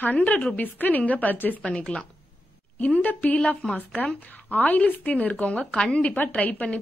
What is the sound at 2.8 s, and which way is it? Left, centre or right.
A woman's voice, left.